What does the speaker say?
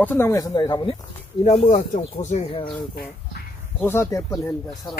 어떤 나무였었나요, 사모님? 이 나무가 좀 고생해가지고 고사될 뻔했는데 살아.